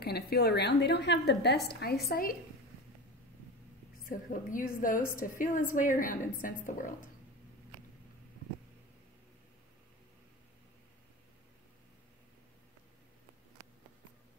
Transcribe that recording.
Kind of feel around. They don't have the best eyesight, so he'll use those to feel his way around and sense the world.